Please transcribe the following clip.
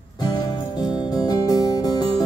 (no speech)